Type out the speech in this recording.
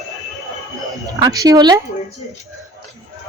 আকশি হলে।